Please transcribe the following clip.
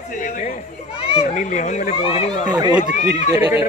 Sunny Leone वाले pose नहीं मारते। वो ठीक है।